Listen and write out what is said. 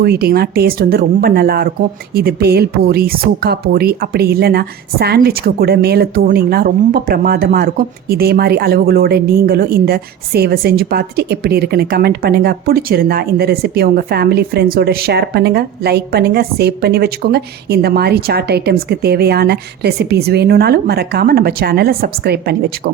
தூவிட்டிங்கன்னா taste வந்து ரொம்ப நல்லாயிருக்கும். இது பேல் பூரி, சூக்கா பூரி, அப்படி இல்லைன்னா சாண்ட்விச்க்கு கூட மேலே தூவினிங்கன்னா ரொம்ப பிரமாதமாக இருக்கும். இதே மாதிரி அளவுகளோடு நீங்களும் இந்த சேவை செஞ்சு பார்த்துட்டு எப்படி இருக்குன்னு கமெண்ட் பண்ணுங்கள். பிடிச்சிருந்தா இந்த ரெசிபியை உங்கள் ஃபேமிலி ஃப்ரெண்ட்ஸோட ஷேர் பண்ணுங்கள், லைக் பண்ணுங்கள், சேவ் பண்ணி வச்சுக்கோங்க. இந்த மாதிரி சாட் ஐட்டம்ஸ்க்கு தேவையான ரெசிபிஸ் வேணும்னாலும் மறக்காமல் நம்ம சேனலை சப்ஸ்கிரைப் பண்ணி வச்சுக்கோங்க.